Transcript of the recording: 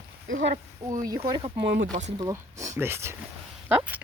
У Єгорика, по-моєму, 20 було. 10. Так?